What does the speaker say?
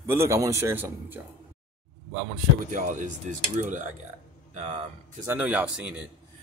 But look, I want to share something with y'all. What I want to share with y'all is this grill that I got. Because I know y'all seen it.